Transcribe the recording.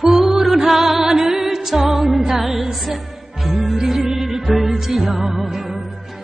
푸른 하늘 정달새 피리를 불지요.